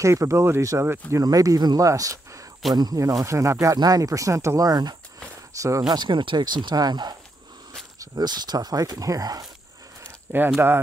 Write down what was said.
capabilities of it, you know, maybe even less when, you know, and I've got 90% to learn. So that's going to take some time. So this is tough hiking here. And